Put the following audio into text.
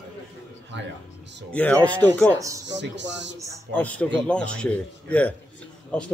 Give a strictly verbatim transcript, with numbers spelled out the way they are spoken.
Higher. So Yeah, I've still got. Six. I've still got last year. Yeah. I've still.